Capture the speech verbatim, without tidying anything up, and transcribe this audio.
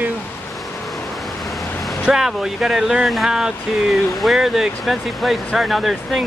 Travel, you gotta learn how to where the expensive places are. Now there's things.